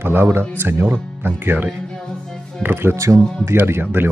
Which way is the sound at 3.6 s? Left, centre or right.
Right.